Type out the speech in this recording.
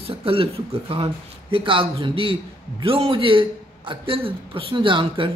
सकल सुख खान। हे काकभूषणी, जो मुझे अत्यंत प्रसन्न जानकर।